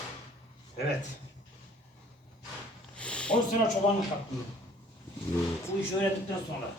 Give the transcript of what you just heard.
Evet. 10 sene çobanlık yaptım ben. Bu işi öğrendikten sonra.